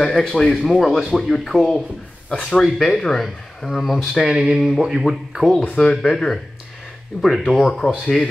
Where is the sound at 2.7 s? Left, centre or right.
Centre.